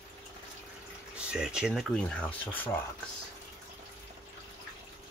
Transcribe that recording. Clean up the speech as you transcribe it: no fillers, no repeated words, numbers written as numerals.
Searching the greenhouse for frogs.